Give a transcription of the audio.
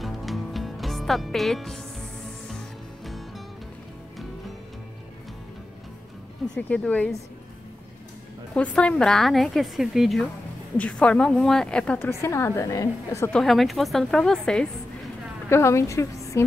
Os tapetes. Esse aqui é do Waze. Custa lembrar, né, que esse vídeo de forma alguma é patrocinada, né? Eu só tô realmente mostrando pra vocês, porque eu realmente sim.